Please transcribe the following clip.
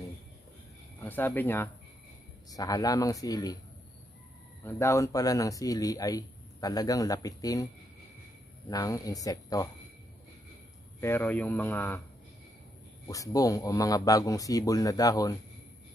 Ang sabi niya, sa halamang sili, ang dahon pala ng sili ay talagang lapitin ng insekto. Pero yung mga usbong o mga bagong sibol na dahon,